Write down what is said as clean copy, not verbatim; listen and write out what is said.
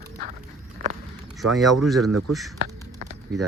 Şu an yavru üzerinde kuş. Bir daha.